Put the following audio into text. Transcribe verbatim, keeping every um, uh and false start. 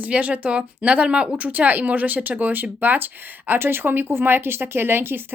Zwierzę to nadal ma uczucia i może się czegoś bać, a część chomików ma jakieś takie lęki,